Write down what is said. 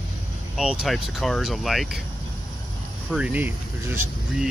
All types of cars alike. Pretty neat. They're just